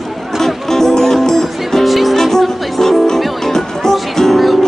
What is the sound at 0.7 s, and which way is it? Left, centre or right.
Music, centre.